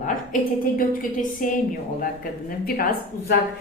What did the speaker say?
Et ete göt göte sevmiyor oğlak kadını. Biraz uzak.